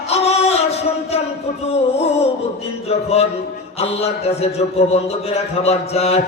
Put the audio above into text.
আমার সন্তান কুতুবউদ্দিন যখন আল্লাহর কাছে চক্ষু বন্ধ করে খাবার চায়,